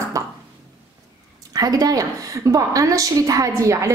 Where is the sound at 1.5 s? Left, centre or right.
Right.